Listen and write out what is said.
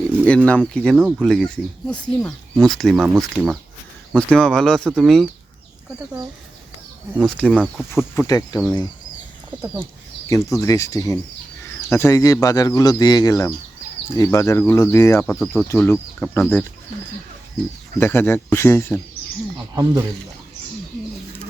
এর নাম কি যেন ভুলে গেছি। মুসলিমা। মুসলিমা। মুসলিমা, মুসলিমা ভালো আছো তুমি? কত কও। মুসলিমা খুব ফুটফুটে একটা মেয়ে, কত কও। কিন্তু দৃষ্টিহীন। আচ্ছা, এই যে বাজারগুলো দিয়ে গেলাম, এই বাজারগুলো দিয়ে আপাতত চলুক আপনাদের, দেখা যাক। খুশি হয়েছেন? আলহামদুলিল্লাহ।